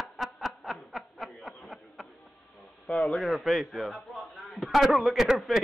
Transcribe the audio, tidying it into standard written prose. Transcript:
Pyro, look at her face, yo. Pyro, look at her face.